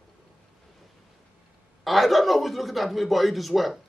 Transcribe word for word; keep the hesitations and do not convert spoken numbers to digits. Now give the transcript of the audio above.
I don't know who's looking at me, but it is well.